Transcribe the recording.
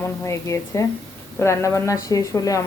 হয়ে গিয়েছে। তো রান্নাবান্না শেষ হলে।